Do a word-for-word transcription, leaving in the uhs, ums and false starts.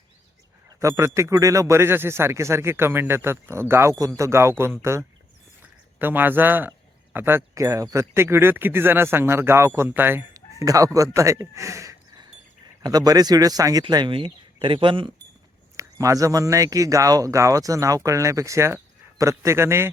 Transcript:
तर प्रत्येक व्हिडिओला बरेच असे सारखे सारखे कमेंट येतात, गाव कोणतं, गाव कोणतं. तर माझा आता क- प्रत्येक व्हिडिओत किती जण सांगणार गाव कोणतं आहे, गाव कोणतं आहे. आता बरेच व्हिडिओ सांगितलं आहे मी, तरी पण माझं म्हणणं आहे की गाव गावाचं नाव कळण्यापेक्षा प्रत्येकाने.